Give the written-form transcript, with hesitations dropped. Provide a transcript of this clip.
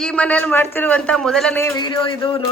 ಈ ಮನೇಲಿ ಮಾಡ್ತಿರುವಂತ ಮೊದಲನೇ ವಿಡಿಯೋ ಇದು.